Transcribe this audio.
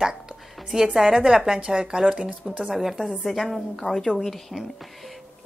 Intacto. Si exageras de la plancha del calor, tienes puntas abiertas, ese ya no es un cabello virgen.